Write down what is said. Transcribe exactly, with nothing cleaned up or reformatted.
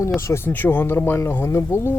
Щось нічого нормального не було.